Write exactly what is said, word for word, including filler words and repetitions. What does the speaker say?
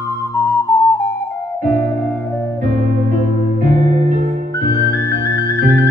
(no speech)